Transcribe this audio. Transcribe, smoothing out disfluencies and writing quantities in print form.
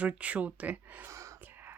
Чути.